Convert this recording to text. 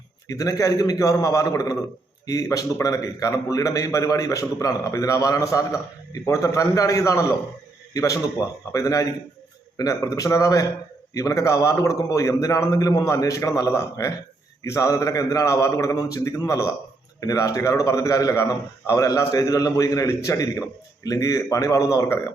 ഇതിനൊക്കെ ആയിരിക്കും മിക്കവാറും അവാർഡ് കൊടുക്കുന്നത്, ഈ വിഷം തുപ്പണനൊക്കെ. കാരണം പുള്ളിയുടെ മെയിൻ പരിപാടി ഈ വിഷം തുപ്പലാണ്. അപ്പൊ ഇതിനാവാനാണ് സാധ്യത. ഇപ്പോഴത്തെ ട്രെൻഡാണെങ്കിൽ ഇതാണല്ലോ, ഈ വിഷം തുപ്പുക. അപ്പൊ ഇതിനായിരിക്കും. പിന്നെ പ്രതിപക്ഷ നേതാവേ, ഇവനൊക്കെ അവാർഡ് കൊടുക്കുമ്പോൾ എന്തിനാണെന്നെങ്കിലും ഒന്ന് അന്വേഷിക്കണം, നല്ലതാ. ഈ സാധനത്തിനൊക്കെ എന്തിനാണ് അവാർഡ് കൊടുക്കുന്നതെന്ന് ചിന്തിക്കുന്നത് നല്ലതാ. പിന്നെ രാഷ്ട്രീയക്കാരോട് പറഞ്ഞിട്ട് കാര്യമില്ല, കാരണം അവരെല്ലാ സ്റ്റേജുകളിലും പോയി ഇങ്ങനെ എളിച്ചാട്ടിരിക്കണം, ഇല്ലെങ്കിൽ പണി പാളുമെന്ന് അവർക്കറിയാം.